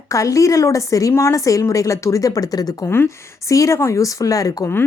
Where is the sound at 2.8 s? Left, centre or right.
Left.